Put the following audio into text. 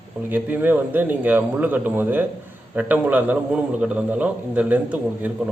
உங்களுக்கு எப்பயுமே வந்து நீங்கள் முள் கட்டும்போது ரெட்டை முள்ளாக இருந்தாலும் மூணு முள் கட்டுறதா இருந்தாலும் இந்த லென்த்து உங்களுக்கு இருக்கணும்.